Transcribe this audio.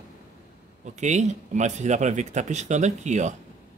Ok? Mas dá pra ver que tá piscando aqui, ó.